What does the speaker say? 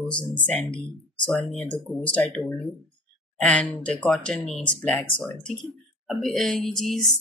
In sandy soil near the coast, I told you, and cotton needs black soil. ठीक है, अब ये चीज़।